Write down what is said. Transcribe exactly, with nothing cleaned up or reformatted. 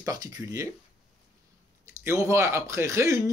Particulier. Et on va après réunir.